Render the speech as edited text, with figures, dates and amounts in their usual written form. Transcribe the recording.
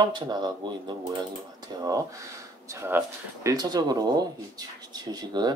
헤엄쳐 나가고 있는 모양인 것 같아요. 자, 1차적으로 이 주식은